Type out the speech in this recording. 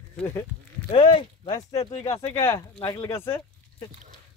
এই ভাইস্তে তুই গাছে কে নারকেল গাছে?